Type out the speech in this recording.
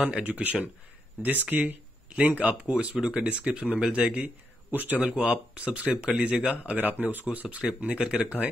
Education, जिसकी link आपको इस वीडियो के डिस्क्रिप्शन में मिल जाएगी। उस चैनल को आप सब्सक्राइब कर लीजिएगा अगर आपने उसको सब्सक्राइब नहीं करके रखा है।